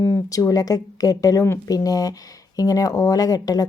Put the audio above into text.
ചൂലൊക്കെ കെട്ടലും പിന്നെ ഇങ്ങനെ ഓല കെട്ടലൊക്കെ.